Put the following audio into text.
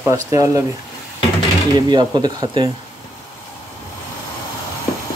पास्ते वाला भी, ये भी आपको दिखाते हैं।